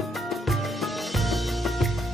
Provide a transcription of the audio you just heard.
(no speech)